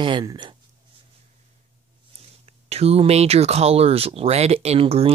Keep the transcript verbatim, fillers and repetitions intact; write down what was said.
Two major colors, red and green.